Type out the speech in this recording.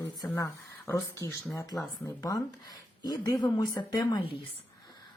На розкішний атласний бант і дивимося тема ліс.